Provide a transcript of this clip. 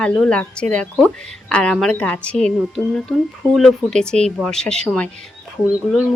ভালো লাগছে দেখো। আর আমার গাছে নতুন নতুন ফুলও ফুটেছে এই বর্ষার সময়। ফুলগুলোর।